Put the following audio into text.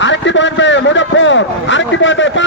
আরেকটি পয়েন্ট পেয়ে মুজাফফর, আরেকটি পয়েন্ট পেয়ে।